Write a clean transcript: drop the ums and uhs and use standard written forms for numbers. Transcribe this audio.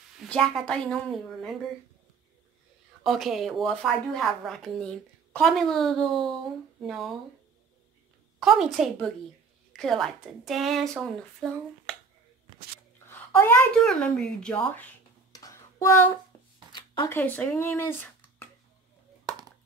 Jack, I thought you know me, remember? Okay, well, if I do have a rapping name, call me Little, no. Call me Tay Boogie, because I like to dance on the floor. Oh, yeah, I do remember you, Josh. Well, okay, so your name is...